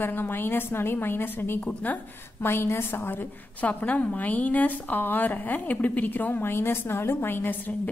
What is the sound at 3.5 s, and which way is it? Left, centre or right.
A woman's voice, left.